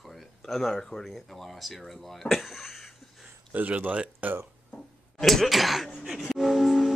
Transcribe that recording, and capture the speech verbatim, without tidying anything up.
Record it. I'm not recording it. And why do I see a red light? There's red light. Oh.